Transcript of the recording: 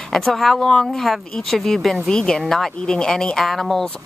And so how long have each of you been vegan, not eating any animals?